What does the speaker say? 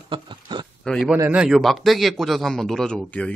그럼 이번에는 이 막대기에 꽂아서 한번 놀아줘 볼게요.